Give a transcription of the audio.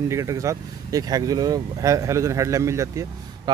Indicator के साथ एक हेलोजन हेडलैम्प मिल जाती है।